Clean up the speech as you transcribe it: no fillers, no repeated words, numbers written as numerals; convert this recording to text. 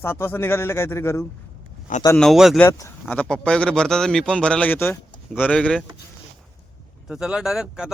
7 वाजता निघालेले काहीतरी घरून, आता 9 वाजल्यात. आता पप्पा वगैरे भरतात, मी पण भरायला घेतोय घर वगैरे. तर चला डायरेक्ट आता.